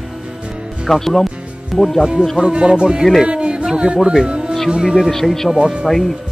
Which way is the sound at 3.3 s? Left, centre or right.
Right.